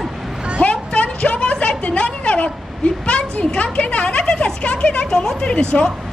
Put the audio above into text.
本当に共謀罪って何が一般人関係ない、あなたたち関係ないと思ってるでしょ。